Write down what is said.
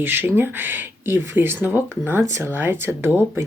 Рішення і висновок надсилається до